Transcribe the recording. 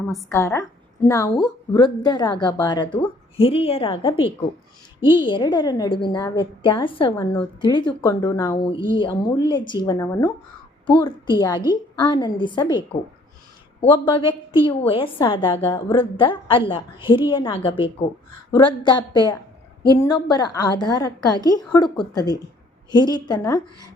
ನಮಸ್ಕಾರ. ನಾವು ವೃದ್ಧರಾಗಬಾರದು, ಹಿರಿಯರಾಗಬೇಕು. ಈ ಎರಡರ ನಡುವಿನ ವ್ಯತ್ಯಾಸವನ್ನು ತಿಳಿದುಕೊಂಡು ನಾವು ಈ ಅಮೂಲ್ಯ ಜೀವನವನ್ನು ಪೂರ್ತಿಯಾಗಿ ಆನಂದಿಸಬೇಕು. ಒಬ್ಬ ವ್ಯಕ್ತಿಯು ವಯಸ್ಸಾದಾಗ ವೃದ್ಧ ಅಲ್ಲ, ಹಿರಿಯನಾಗಬೇಕು. ವೃದ್ಧಾಪ್ಯ ಇನ್ನೊಬ್ಬರ ಆಧಾರಕ್ಕಾಗಿ ಹುಡುಕುತ್ತದೆ. ಹಿರಿತನ.